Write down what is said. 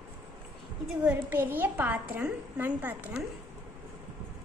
இது ஒரு பெரிய பாத்திரம், மண் பாத்திரம்.